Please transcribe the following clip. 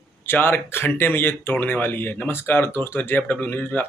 4 घंटे में ये तोड़ने वाली है। नमस्कार दोस्तों, JFW news में।